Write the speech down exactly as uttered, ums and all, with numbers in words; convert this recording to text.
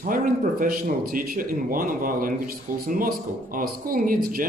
Hiring professional teacher in one of our language schools in Moscow. Our school needs.